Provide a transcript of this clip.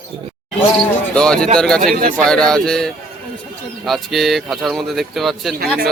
তো অজিতদার কাছে কিছু পায়রা আছে আজকে খাঁচার মধ্যে দেখতে পাচ্ছেন বিভিন্ন।